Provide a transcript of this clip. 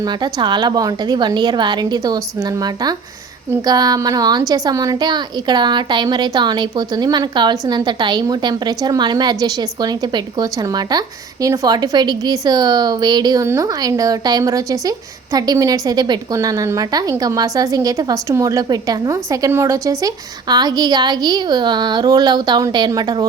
అనమాట. చాలా బాగుంటుంది. 1 ఇయర్ వారంటీతో వస్తుందన్నమాట. ఇంకా మనం ఆన్ చేసామనంటే ఇక్కడ టైమర్ అయితే ఆన్ అయిపోతుంది. మనకు కావాల్సినంత టైము, టెంపరేచర్ మనమే అడ్జస్ట్ చేసుకొని అయితే పెట్టుకోవచ్చు అనమాట. నేను 45 డిగ్రీస్ వేడి ఉన్ను అండ్ టైమర్ వచ్చేసి 30 మినిట్స్ అయితే పెట్టుకున్నాను అనమాట. ఇంకా మసాజింగ్ అయితే ఫస్ట్ మోడ్లో పెట్టాను. సెకండ్ మోడ్ వచ్చేసి ఆగి ఆగి రోల్ అవుతూ ఉంటాయి అనమాట.